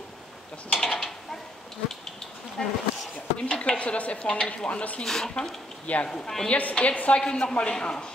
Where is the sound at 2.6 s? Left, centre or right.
Centre.